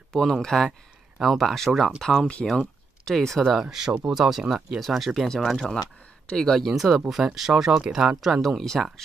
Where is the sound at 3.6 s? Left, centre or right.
Centre.